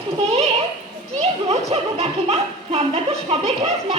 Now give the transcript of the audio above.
কি বলছো গো কাকিমা, আমরা তো সবে ক্লাস।